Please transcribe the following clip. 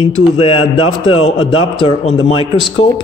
Into the dovetail adapter on the microscope.